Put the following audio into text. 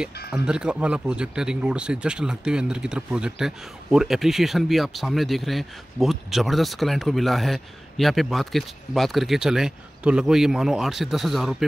अंदर का वाला प्रोजेक्ट है, रिंग रोड से जस्ट लगते हुए अंदर की तरफ प्रोजेक्ट है। और एप्रिसिएशन भी आप सामने देख रहे हैं, बहुत ज़बरदस्त क्लाइंट को मिला है। यहाँ पे बात करके चलें तो लगभग ये मानो 8 से 10 हज़ार रुपये।